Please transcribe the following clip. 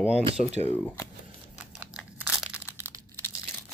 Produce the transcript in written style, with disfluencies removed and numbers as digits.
Juan Soto.